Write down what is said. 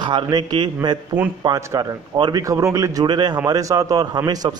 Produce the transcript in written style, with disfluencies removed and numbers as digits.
हारने के महत्वपूर्ण 5 कारण। और भी खबरों के लिए जुड़े रहे हमारे साथ और हमें।